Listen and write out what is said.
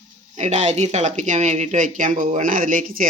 ഇവിടെ അരി തിളപ്പിക്കാൻ വേണ്ടിയിട്ട് വയ്ക്കാൻ പോവുകയാണ്. അതിലേക്ക്.